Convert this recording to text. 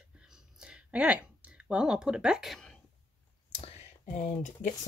Okay, well, I'll put it back and get some.